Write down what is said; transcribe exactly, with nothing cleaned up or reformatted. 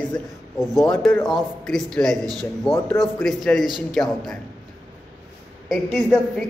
Water of crystallization. Water of crystallization क्या होता है? It is the.